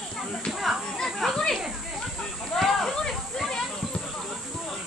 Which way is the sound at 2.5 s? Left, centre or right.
Centre.